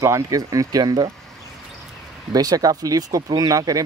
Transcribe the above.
Plant के अंदर। बेशक आप लीफ को प्रून ना करें।